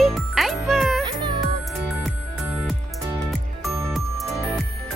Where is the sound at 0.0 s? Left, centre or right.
Centre.